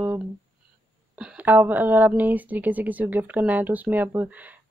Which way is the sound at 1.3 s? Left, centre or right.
Right.